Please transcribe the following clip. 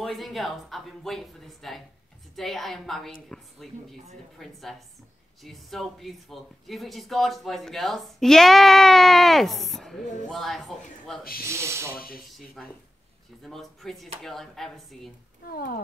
Boys and girls, I've been waiting for this day. Today I am marrying Sleeping Beauty, the princess. She is so beautiful. Do you think she's gorgeous, boys and girls? Yes! Well, I hope, well, she is gorgeous. She's the most prettiest girl I've ever seen. Oh.